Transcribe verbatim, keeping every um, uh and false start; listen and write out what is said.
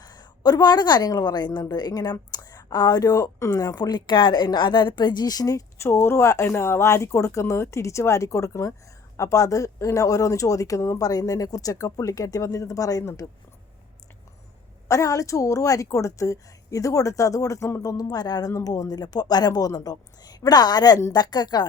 ഒരുപാട് കാര്യങ്ങൾ പറയുന്നുണ്ട്. ഇങ്ങനെ ആ ഒരു പുള്ളിക്കാരൻ, അതായത് പ്രജീഷിന് ചോറ് പിന്നെ വാരി കൊടുക്കുന്നത്, തിരിച്ച് വാരി കൊടുക്കുന്നത്, അപ്പോൾ അത് ഇങ്ങനെ ഓരോന്ന് ചോദിക്കുന്നതും പറയുന്നതിനെ കുറിച്ചൊക്കെ പുള്ളിക്കാരത്തി വന്നിരുന്ന് പറയുന്നുണ്ട്. ഒരാൾ ചോറ് വാരി കൊടുത്ത് ഇത് കൊടുത്ത് അത് കൊടുത്ത് കൊണ്ടൊന്നും വരാനൊന്നും പോകുന്നില്ല. വരാൻ പോകുന്നുണ്ടോ? ഇവിടെ ആരെന്തൊക്കെ?